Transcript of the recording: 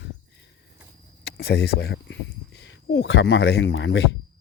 ใส่สวยๆครับ โอ้คำมาอะไรแห่งหมานเว้ย